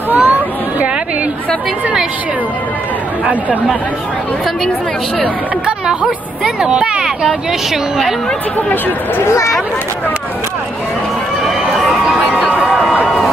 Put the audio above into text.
Gabby. Something's in my shoe. Something's in my shoe. I got my horses in the bag. Take out your shoe. I don't want to take off my shoes.